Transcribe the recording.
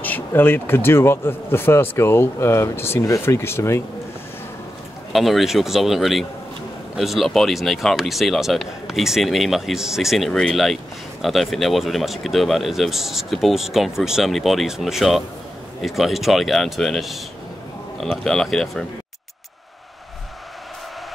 Elliot could do about the first goal, it just seemed a bit freakish to me. I'm not really sure because I wasn't really. There was a lot of bodies and they can't really see, like, so he's seen it. He's seen it really late. I don't think there was really much he could do about it. The ball's gone through so many bodies from the shot. He's trying to get onto it, and it's unlucky there for him.